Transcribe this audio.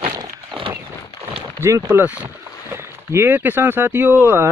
Zinc plus ये किसान साथियों।